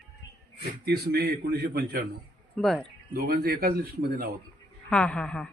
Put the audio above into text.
31 मे 1995. दोघांचं एकाच लिस्टमध्ये नाव होतं. हां हां हां.